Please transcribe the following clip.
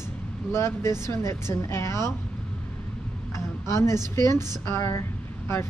Love this one that's an owl. On this fence are our